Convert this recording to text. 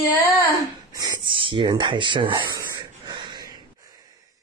欺人太甚。